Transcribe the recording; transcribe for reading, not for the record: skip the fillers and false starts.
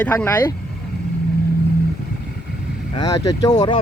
ทางไหน โจโจ้รอบ